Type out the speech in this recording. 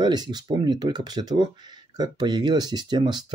И вспомнили только после того, как появилась система.